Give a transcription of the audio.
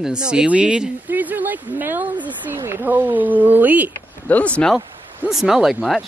And seaweed. No, these are like mounds of seaweed. Holy. Doesn't smell like much.